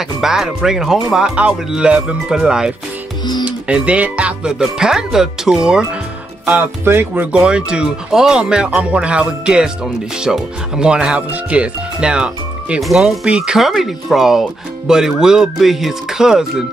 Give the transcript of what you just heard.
I can buy it and bring it home. I would love him for life. And then after the panda tour, I think we're going to, oh man, I'm going to have a guest on this show. I'm going to have a guest. Now, it won't be Kermit the Frog, but it will be his cousin.